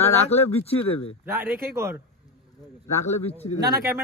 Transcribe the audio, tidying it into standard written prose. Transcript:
রাখলে বিচ্ছিরি দেবে। রেখেই কর। রাখলে বিচ্ছিরি। না না, ক্যামেরা।